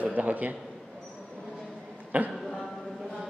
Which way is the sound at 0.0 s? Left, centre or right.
Right.